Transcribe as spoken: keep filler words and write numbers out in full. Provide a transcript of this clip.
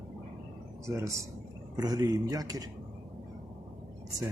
Зараз прогріємо якір. Це.